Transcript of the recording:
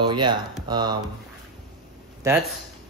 So yeah, that's